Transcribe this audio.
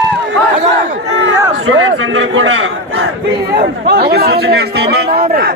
Students అందరూ కూడా ఒక సూచన చేస్తా ఉన్నా.